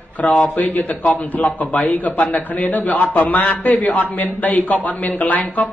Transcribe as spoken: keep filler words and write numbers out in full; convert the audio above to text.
ក្រពេកយកទៅកប់ធ្លប់កបី ក៏ប៉ុន្តែគ្នានោះវាអត់ប្រមាទទេ វាអត់មានដីកប់ អត់មានកន្លែងកប់។